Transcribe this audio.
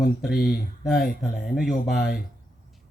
นตรีได้แถลงนโยบาย